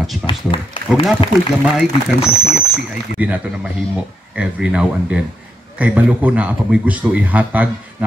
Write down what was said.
Much, Pastor. Og naa pa ko'y gamay gikan sa CFCI, di nato na mahimo every now and then. Kay balo ko naa pa mo'y gusto ihatag na.